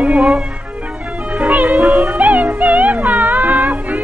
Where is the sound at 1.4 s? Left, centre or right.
Right.